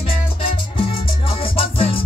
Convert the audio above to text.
Y aunque pase el